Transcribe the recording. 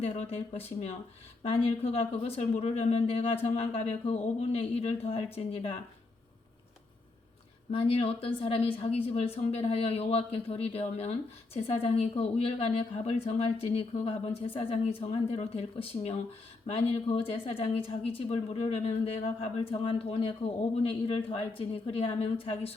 대로 될 것이며 만일 그가 그것을 물으려면 내가 정한 값에 그 5분의 1을 더할지니라. 만일 어떤 사람이 자기 집을 성별하여 여호와께 드리려면 제사장이 그 우열간의 값을 정할지니 그 값은 제사장이 정한 대로 될 것이며 만일 그 제사장이 자기 집을 물으려면 내가 값을 정한 돈에 그 5분의 1을 더할지니 그리하면 자기.